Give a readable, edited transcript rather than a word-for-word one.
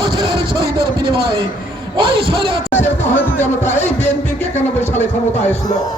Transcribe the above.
শহীদের বিনিময়ে ওই স্বৈরাচারের তাওহীদি জনতা এই বিএনপি 91 সালে ক্ষমতা এসলো।